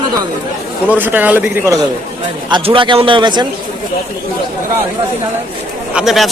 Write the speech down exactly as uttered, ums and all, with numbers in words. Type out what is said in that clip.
পনেরোশো টাকা হলে বিক্রি করা যাবে। আর জোড়া কেমন দামে বেচেন আপনি? ব্যবসা?